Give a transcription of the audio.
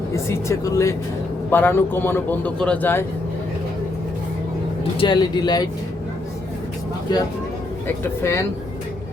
AC ইচ্ছে করলে বাড়ানো কমানো বন্ধ করা যায়। দুটা LED light, speaker, একটা ফ্যান।